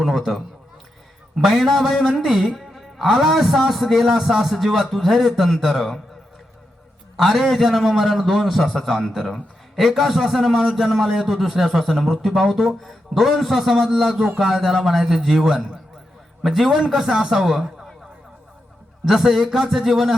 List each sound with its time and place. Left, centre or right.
0.0 s a man's voice: centre
7.2 s a man's voice: centre
19.0 s a man's voice: centre